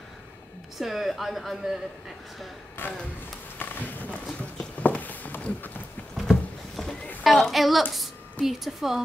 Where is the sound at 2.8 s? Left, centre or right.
Left.